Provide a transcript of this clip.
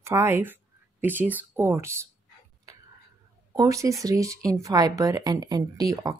5, which is oats. Oats is rich in fiber and antioxidants.